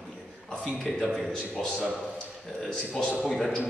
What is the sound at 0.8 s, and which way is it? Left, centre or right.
A man's voice, centre.